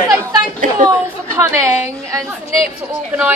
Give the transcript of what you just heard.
So thank you all for coming and to Nick for organising.